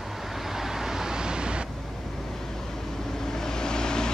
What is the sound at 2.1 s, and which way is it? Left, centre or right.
Vehicle, centre.